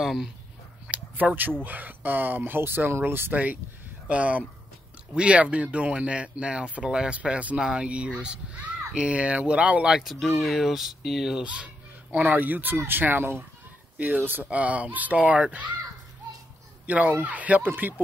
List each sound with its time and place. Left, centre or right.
0.0 s speech: centre
0.8 s a sound: right
1.6 s speech: right
4.1 s speech: right
9.8 s speech: centre
10.1 s speech: centre
10.7 s speech: centre
11.4 s a sound: right
12.3 s speech: right
13.9 s speech: right
16.8 s speech: right